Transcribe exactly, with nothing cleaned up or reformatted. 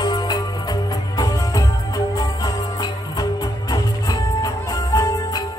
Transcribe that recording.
(no speech)